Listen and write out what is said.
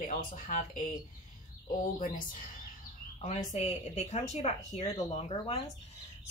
They also have a, oh goodness, I want to say they come to you about here, the longer ones.